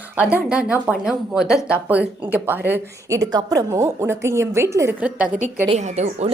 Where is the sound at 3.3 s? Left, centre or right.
Right.